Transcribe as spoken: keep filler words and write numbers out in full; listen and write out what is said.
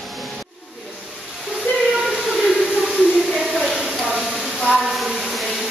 Por serem outras organização que é feito, podem.